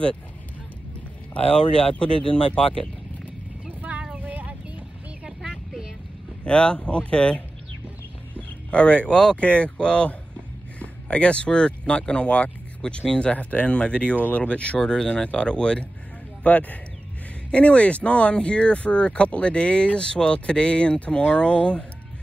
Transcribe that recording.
It. I put it in my pocket. Too far away, I think we can park there. Yeah, okay. All right, well, okay, well, I guess we're not gonna walk, which means I have to end my video a little bit shorter than I thought it would. But anyways, no, I'm here for a couple of days. Well, today and tomorrow.